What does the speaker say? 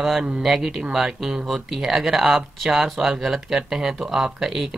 Negative marking होती है। अगर आप 4 सवाल गलत करते हैं तो आपका एक